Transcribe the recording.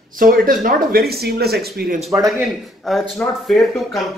So it is not a very seamless experience, but again, it's not fair to